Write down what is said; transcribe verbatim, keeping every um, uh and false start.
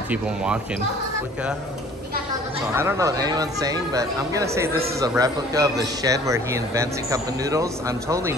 Keep on walking. Replica. So I don't know what anyone's saying, but I'm gonna say this is a replica of the shed where he invented cup of noodles. I'm totally